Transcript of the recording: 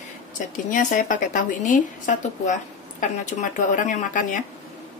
Jadinya saya pakai tahu ini satu buah karena cuma dua orang yang makan ya.